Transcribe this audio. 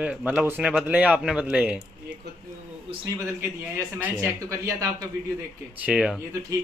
मतलब उसने बदले या आपने बदले? ये खुद उसने बदल के दिए हैं। जैसे मैंने चेक तो कर लिया था आपका वीडियो देख के, ये तो ठीक।